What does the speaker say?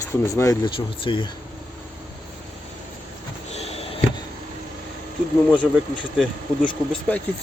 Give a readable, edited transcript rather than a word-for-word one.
Не знаю, для чого це є. Тут ми можемо виключити подушку безпеки.